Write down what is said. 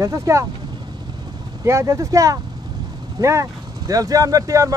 দেলছিস কে? টিয়া দেলছিস কে? নে। দেলছি আমরা টিয়ার।